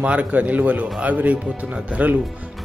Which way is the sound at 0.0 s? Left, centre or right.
Right.